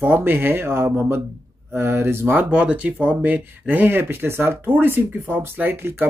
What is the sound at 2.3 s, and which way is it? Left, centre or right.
Speech, right.